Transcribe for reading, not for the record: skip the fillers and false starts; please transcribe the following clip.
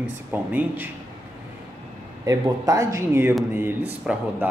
Principalmente, é botar dinheiro neles para rodar.